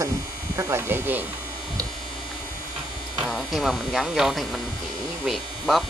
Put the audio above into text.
Rất là dễ dàng. Khi mà mình gắn vô thì mình chỉ việc bóp.